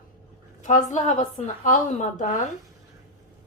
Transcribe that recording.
Fazla havasını almadan.